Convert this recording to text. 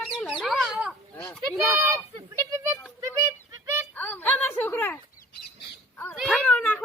આવો આવો. આ મારો છોકરો.